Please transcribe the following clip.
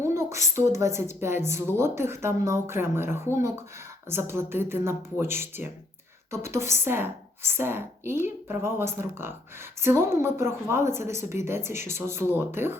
125 злотих там на окремий рахунок заплатити на почті. Тобто все, все, і права у вас на руках. В цілому ми порахували, це десь обійдеться 600 злотих.